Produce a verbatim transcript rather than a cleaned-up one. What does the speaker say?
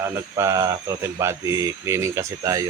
Nagpa throttle body cleaning kasi tayo.